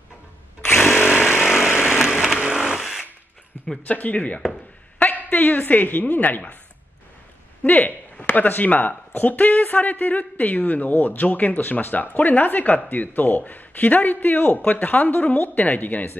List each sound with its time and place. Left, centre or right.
0.7 s power tool: left
1.4 s chainsaw: centre
1.9 s a sound: centre
3.8 s a man's voice: left
7.6 s a sound: left
8.5 s a man's voice: left